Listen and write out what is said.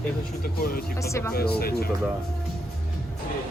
Я хочу такое, типа, Спасибо. Такое с этим. Круто, да.